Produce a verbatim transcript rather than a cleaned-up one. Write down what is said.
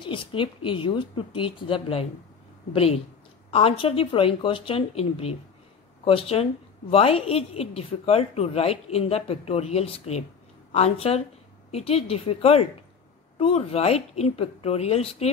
Script is used to teach the blind? Braille. Answer the following question in brief. Question: Why is it difficult to write in the pictorial script? Answer: It is difficult to write in pictorial script.